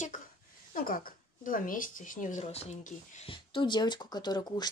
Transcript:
Ну как, 2 месяца, еще не взросленький. Ту девочку, которая кушает.